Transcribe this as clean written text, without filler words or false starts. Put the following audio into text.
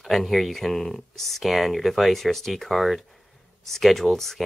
And here you can scan your device, your SD card, scheduled scan.